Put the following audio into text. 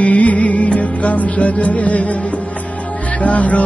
غم زده. شهر.